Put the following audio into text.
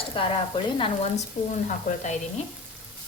ಖಾರ ಹಾಕ್ಕೊಳ್ಳಿ. ನಾನು 1 ಸ್ಪೂನ್ ಹಾಕ್ಕೊಳ್ತಾ ಇದ್ದೀನಿ.